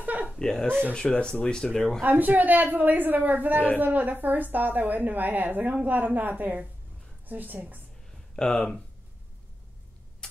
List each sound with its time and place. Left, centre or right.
0.0 s a sound: right
0.4 s speech: centre
2.0 s a woman's voice: right
8.4 s speech: centre